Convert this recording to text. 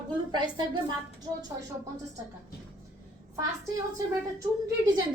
সবগুলোর প্রাইস থাকবে মাত্র 650 টাকা। ফার্স্টেই হচ্ছে আমরা একটা চুনরি ডিজাইন।